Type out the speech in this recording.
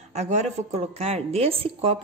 Agora, eu vou colocar desse copo.